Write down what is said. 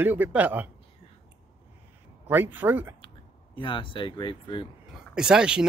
A little bit better. Grapefruit? Yeah, I say grapefruit. It's actually